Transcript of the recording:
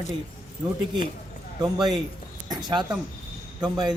100కి 90%, 95.